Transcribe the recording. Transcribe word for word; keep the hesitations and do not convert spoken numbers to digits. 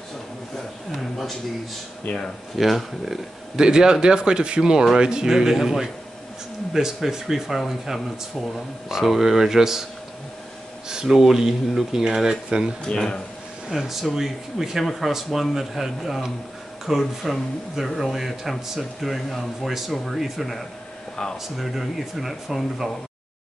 So we've got a And bunch of these. Yeah. Yeah, they, they have, they have quite a few more, right? You, they, they have like basically three filing cabinets full of them. Wow. So we were just slowly looking at it and uh, Yeah. And so we, we came across one that had um, code from their early attempts at doing um, voice over Ethernet. Wow. So they were doing Ethernet phone development.